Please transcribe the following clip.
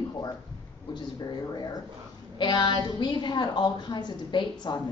Corps, which is very rare. And we've had all kinds of debates on